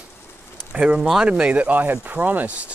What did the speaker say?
who reminded me that I had promised.